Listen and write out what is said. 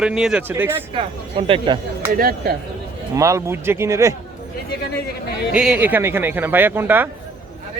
নিয়ে যাচ্ছে, দেখ কোনটা একটা। এটা একটা। মাল বুঝছে কিনে রে। এখানে এখানে এখানে ভাইয়া কোনটা?